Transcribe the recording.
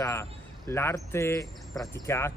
L'arte praticata.